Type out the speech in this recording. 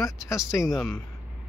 Not testing them.